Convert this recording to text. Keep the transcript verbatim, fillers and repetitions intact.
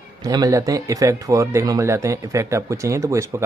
यहाँ मिल जाते हैं इफेक्ट फॉर देखने को मिल जाते हैं, इफेक्ट आपको चाहिए तो वो इस प्रकार।